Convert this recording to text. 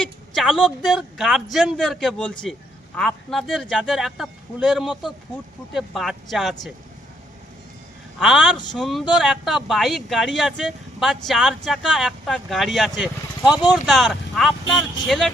চালকদের গার্জেনদেরকে বলছি, আপনাদের যাদের একটা ফুলের মতো ফুটফুটে বাচ্চা আছে আর সুন্দর একটা বাইক গাড়ি আছে বা চার চাকা একটা গাড়ি আছে, খবরদার আপনার ছেলে।